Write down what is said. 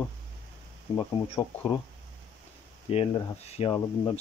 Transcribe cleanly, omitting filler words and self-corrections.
Bakın bu çok kuru. Diğerleri hafif yağlı. Bunda bir